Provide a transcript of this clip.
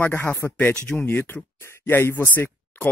Uma garrafa PET de 1 litro e aí você